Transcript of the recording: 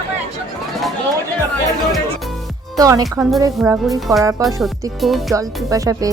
তো অনেকক্ষণ ধরে ঘোরাঘুরি করার পর সত্যি খুব জল পিপাসা পেয়ে।